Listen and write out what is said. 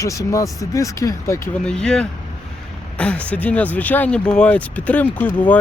Що 17 диски, так і вони є. Сидіння звичайні, бувають з підтримкою, бувають.